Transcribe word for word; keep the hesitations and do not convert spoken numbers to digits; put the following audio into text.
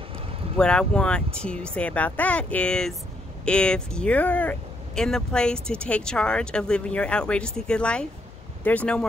What I want to say about that is, if you're in the place to take charge of living your outrageously good life, there's no more.